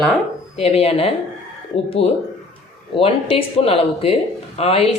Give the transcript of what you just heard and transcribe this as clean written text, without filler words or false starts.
தேவையான உப்பு, 1 டீஸ்பூன் அளவுக்கு ஆயில்.